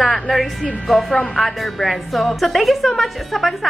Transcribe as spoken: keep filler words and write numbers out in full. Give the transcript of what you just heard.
Na na-receive ko from other brands. So, so thank you so much sa pagsama.